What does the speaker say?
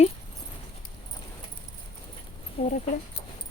ఊరెక్కడ?